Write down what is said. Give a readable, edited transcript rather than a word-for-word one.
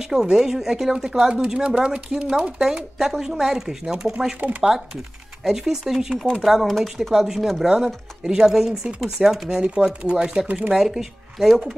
Que eu vejo é que ele é um teclado de membrana que não tem teclas numéricas, né? Um pouco mais compacto. É difícil da gente encontrar normalmente teclados de membrana, ele já vem em 100%, vem ali com as teclas numéricas, e aí ocupa